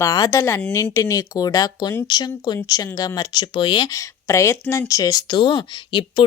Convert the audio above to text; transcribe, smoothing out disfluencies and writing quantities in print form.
బాధలన్నింటినీ కూడా కొంచెం కొంచెంగా మర్చిపోయే ప్రయత్నం చేస్తూ ఇప్పుడు.